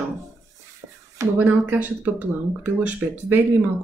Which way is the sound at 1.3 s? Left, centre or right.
Right.